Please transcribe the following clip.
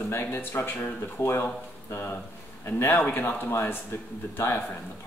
The magnet structure, the coil, and now we can optimize the diaphragm, the